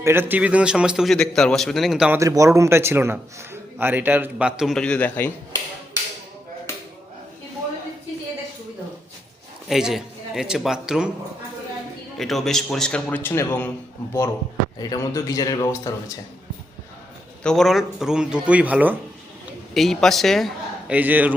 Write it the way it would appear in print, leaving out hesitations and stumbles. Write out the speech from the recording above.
এটা টিভিতে সমস্ত কিছু দেখতে পারবো, অসুবিধা নেই, কিন্তু আমাদের বড় রুমটাই ছিল না। আর এটার বাথরুমটা যদি দেখাই, এই যে এই হচ্ছে বাথরুম, এটাও বেশ পরিষ্কার পরিচ্ছন্ন এবং বড়। এটার মধ্যেও গিজারের ব্যবস্থা রয়েছে। তো ওভারঅল রুম দুটোই ভালো। এই পাশে এই যে।